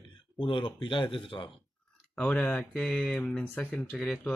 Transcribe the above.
uno de los pilares de este trabajo. Ahora, ¿qué mensaje entregarías tú?